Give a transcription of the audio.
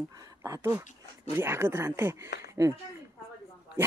나도 우리 아그들한테, 응.